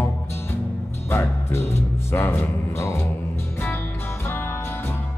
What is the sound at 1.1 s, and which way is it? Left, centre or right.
Speech, left.